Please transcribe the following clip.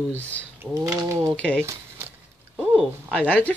Oh, okay. Oh, I got a different.